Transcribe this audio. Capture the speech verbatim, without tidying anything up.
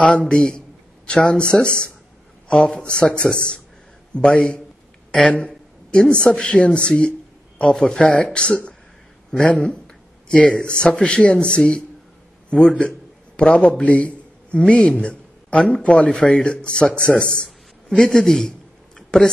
On the chances of success by an insufficiency of facts when a sufficiency would probably mean unqualified success. With the